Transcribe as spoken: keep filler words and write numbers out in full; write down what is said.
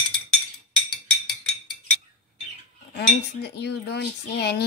Once you don't see any